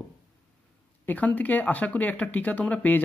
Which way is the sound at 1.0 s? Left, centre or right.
Left.